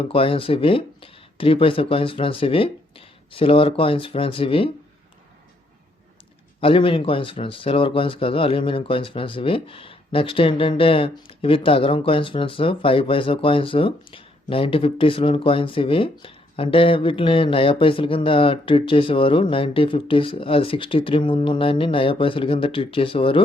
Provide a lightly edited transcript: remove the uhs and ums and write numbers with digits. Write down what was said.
Coins ఇవి. 3 పైసా coins friends ఇవి. Silver coins friends ఇవి. Aluminium coins friends, silver coins కాదు, aluminium coins friends ఇవి. నెక్స్ట్ ఏంటంటే ఇవి తగరం కాయిన్స్ ఫ్రెండ్స్, 5 పైసా కాయిన్స్, 1950స్లోని కాయిన్స్ ఇవి. అంటే వీటిని నయా పైసల కింద ట్రీట్ చేసేవారు. 1950s అది 63 ముందు ఉన్నాయని నయా పైసల కింద ట్రీట్ చేసేవారు.